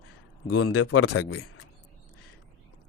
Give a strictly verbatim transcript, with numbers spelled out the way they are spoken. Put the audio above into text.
গুণ দিয়ে পরে থাকবে।